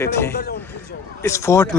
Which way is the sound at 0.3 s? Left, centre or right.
Left.